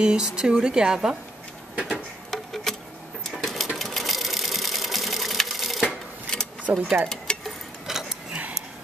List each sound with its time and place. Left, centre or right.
0.0 s speech: centre
2.3 s insect: centre
3.3 s sewing machine: centre
6.7 s speech: right
7.3 s tick-tock: left
7.9 s clock: centre
8.3 s tick-tock: right